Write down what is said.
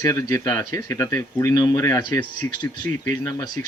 যেটা আছে সেটাতে 20 নম্বরে আছে 63, পেজ নাম্বার।